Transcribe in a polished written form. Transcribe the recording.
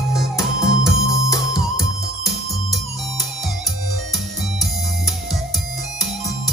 (no speech)